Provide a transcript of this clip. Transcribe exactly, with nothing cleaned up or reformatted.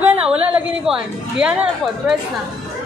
Na, wala lagi ni Kuan. Diana na po, press na.